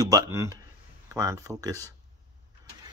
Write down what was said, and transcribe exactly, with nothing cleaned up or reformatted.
Button. Come on, focus.